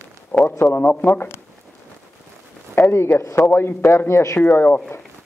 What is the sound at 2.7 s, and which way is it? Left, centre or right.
Speech, left.